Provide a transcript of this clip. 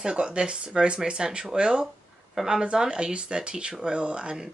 So I got this rosemary essential oil from Amazon. I used the tea tree oil and